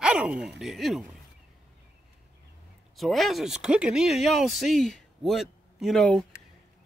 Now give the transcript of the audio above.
I don't want that anyway. So as it's cooking in, y'all see what, you know,